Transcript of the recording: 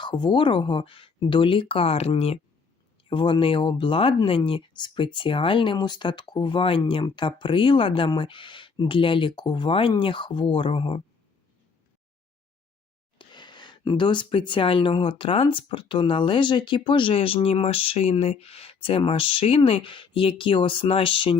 Хворого до лікарні. Вони обладнані спеціальним устаткуванням та приладами для лікування хворого. До спеціального транспорту належать і пожежні машини. Це машини, які оснащені.